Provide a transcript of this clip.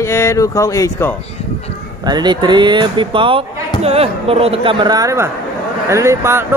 អេឌូខងអេស្កបាទនេះត្រៀមពីប៉ោកមករកទៅកាមេរ៉ាទេបាទឥឡូវនេះបាល់។